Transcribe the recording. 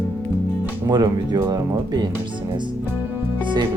Umarım videolarımı beğenirsiniz. Sevgiler.